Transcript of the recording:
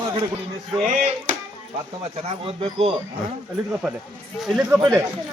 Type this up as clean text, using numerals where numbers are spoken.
ನಿಮ್ಮ ಹೆಸರು? ಪಾರ್ಥವ, ಚೆನ್ನಾಗಿ ಓದ್ಬೇಕು.